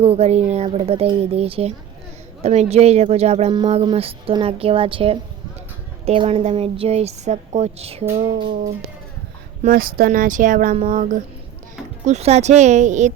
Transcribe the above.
કરીને આપણે બતાવી દઈએ છીએ. તમે જોઈ શકો છો આપણા મગ મસ્તના કેવા છે તે પણ તમે જોઈ શકો છો. મસ્તના છે આપણા મગ, કુસ્સા છે એ.